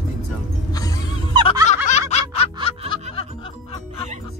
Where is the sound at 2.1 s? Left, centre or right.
Left.